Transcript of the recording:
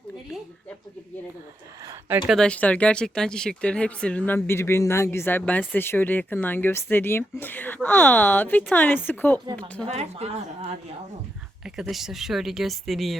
Arkadaşlar gerçekten çiçeklerin hepsinden birbirinden güzel. Ben size şöyle yakından göstereyim. Aa, bir tanesi koptu. Arkadaşlar şöyle göstereyim.